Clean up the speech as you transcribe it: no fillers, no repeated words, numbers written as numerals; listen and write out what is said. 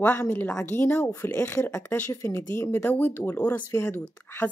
واعمل العجينة وفي الآخر اكتشف ان الدقيق مدود والقرص فيها دود.